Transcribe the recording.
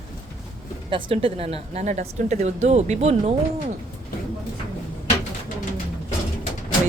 Dust ఉంటుంది నాన్న, నాన్న డస్ట్ ఉంటుంది, వద్దు బిబు, నో.